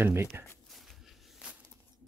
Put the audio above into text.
Calmer.